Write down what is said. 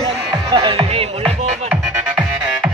Eh, mula ba man?